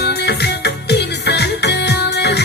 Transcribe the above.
3 साल।